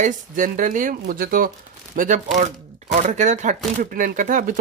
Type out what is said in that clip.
Generally मुझे तो, मैं जब ऑर्डर किया था 1359 का था, अभी।